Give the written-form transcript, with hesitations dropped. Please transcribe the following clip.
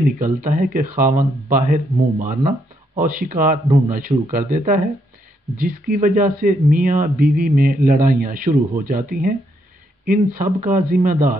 निकलता है कि खाविंद बाहर मुंह मारना और शिकार ढूंढना शुरू कर देता है, जिसकी वजह से मियाँ बीवी में लड़ाइयाँ शुरू हो जाती हैं। इन सब का ज़िम्मेदार।